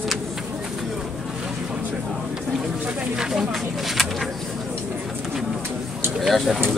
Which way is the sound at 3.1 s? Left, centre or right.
Centre.